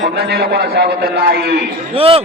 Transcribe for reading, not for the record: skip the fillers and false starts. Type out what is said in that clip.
ముందంజలో కొనసాగుతున్నాయి.